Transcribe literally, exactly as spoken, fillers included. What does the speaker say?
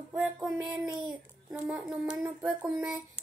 No puede comer ni, nomás, nomás no puede comer.